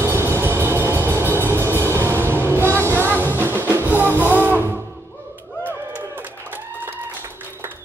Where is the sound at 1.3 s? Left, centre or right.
Right.